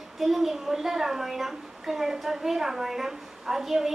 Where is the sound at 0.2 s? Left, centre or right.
Centre.